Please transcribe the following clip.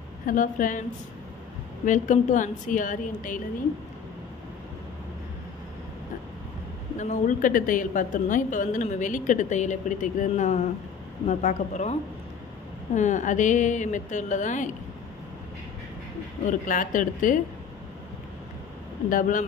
Hello friends, welcome to Ansi Aari and tailoring. நம்ம உள்கட்டு தையல் பார்த்துருந்தோம். இப்போ வந்து நம்ம வெளிக்கட்டு தையல் எப்படி தைக்கிறதுன்னு நம்ம பார்க்க போகிறோம். அதே மெத்தடில் தான் ஒரு கிளாத் எடுத்து டபுளாக.